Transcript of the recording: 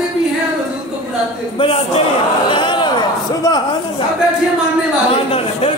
भी हैं और हुजूर को बुलाते भी। बुलाते ही हैं। सुभान अल्लाह। सब बैठे मानने वाले।